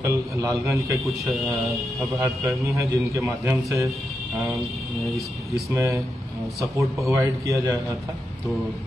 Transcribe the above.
कल लालगंज के कुछ अपराधकर्मी हैं जिनके माध्यम से इसमें सपोर्ट प्रोवाइड किया जा रहा था। तो